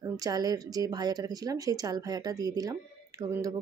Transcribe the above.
চালের যে ভাজাটা রেখেছিলাম সেই চাল ভাজাটা দিয়ে দিলাম। গোবিন্দভোগ।